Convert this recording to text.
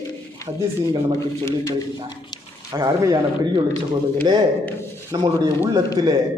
ஹதீஸீன்கள் நமக்கு சொல்லித் தருகின்றார். ஆக அருமையான பெரிய சகோதரர்களே, நம்மளுடைய உள்ளத்திலே